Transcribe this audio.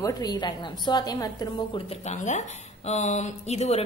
Tree diagram. So அதே மாதிரி திரும்ப கொடுத்துருக்காங்க. இது ஒரு